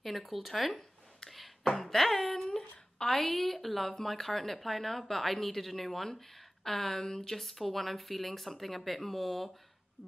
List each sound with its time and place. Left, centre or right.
0.0 s speech: centre
1.3 s a sound: centre
1.8 s speech: centre
2.3 s a sound: centre
3.3 s speech: centre
7.3 s speech: centre